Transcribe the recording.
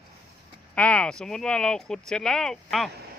อ้าวสมมุติว่าเราขุดเสร็จแล้วอ้าว